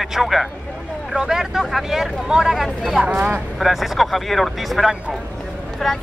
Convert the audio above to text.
Lechuga. Roberto Javier Mora García. Francisco Javier Ortiz Franco.